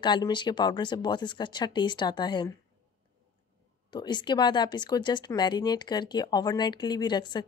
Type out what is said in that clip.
काली मिर्च के पाउडर से बहुत इसका अच्छा टेस्ट आता है। तो इसके बाद आप इसको जस्ट मैरिनेट करके ओवरनाइट के लिए भी रख सकते।